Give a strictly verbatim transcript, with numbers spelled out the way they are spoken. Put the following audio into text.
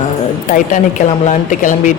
Titanic கிளம்பலான்ட்டு கிளம்பி.